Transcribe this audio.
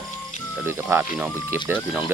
ตาลุยก็พาพี่น้องไปเก็บเด้อพี่น้องเด้อ